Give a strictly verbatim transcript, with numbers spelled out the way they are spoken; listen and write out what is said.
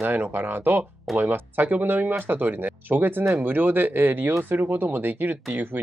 ないのかなと思います。先ほども言いました通りね、初月ね、無料で利用することもできるっていうふう